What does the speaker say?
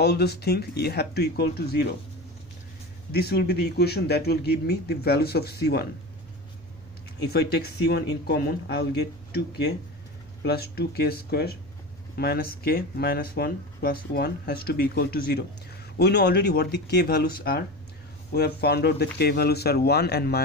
All those things you have to equal to 0. This will be the equation that will give me the values of C1. If I take C1 in common, I will get 2k plus 2k square minus k minus 1 plus 1 has to be equal to 0. We know already what the k values are. We have found out that k values are 1 and